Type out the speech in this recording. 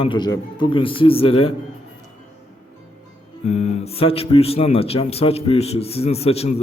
Hoca. Bugün sizlere saç büyüsünü anlatacağım. Saç büyüsü sizin saçınızı